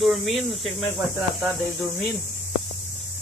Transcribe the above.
Dormindo, não sei como é que vai tratar dele dormindo.